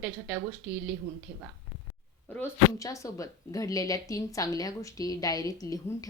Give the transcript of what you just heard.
छोट्या छोट्या गोष्टी लिहून ठेवा. रोज तुमच्यासोबत घडलेल्या तीन चांगल्या गोष्टी डायरीत लिहून ठेवा.